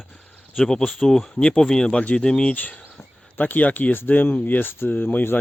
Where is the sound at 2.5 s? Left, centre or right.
Left.